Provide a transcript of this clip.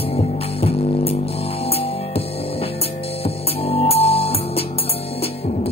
(no speech)